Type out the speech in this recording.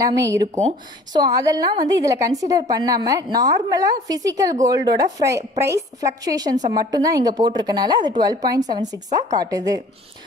எல்லாமே இருக்கும். ஸோ அதெல்லாம் வந்து இதில் கன்சிடர் பண்ணாமல் நார்மலாக ஃபிசிக்கல் கோல்டோட ப்ரைஸ் ஃப்ளக்சுவேஷன்ஸை மட்டும்தான் இங்கே போட்டிருக்கனால அது 12.76ஆக காட்டுது.